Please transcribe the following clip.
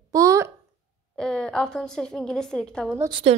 Bu 6-cı sinif ingilis dili kitabında 34.